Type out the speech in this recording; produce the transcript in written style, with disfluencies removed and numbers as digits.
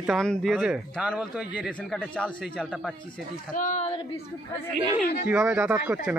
ত্রাণ দিয়েছে? ধান বলতে ওই যে রেশন কার্ডের চাল, সেই চালটা পাচ্ছি, সেটাই খাচ্ছি। কিভাবে যাতায়াত করছেন?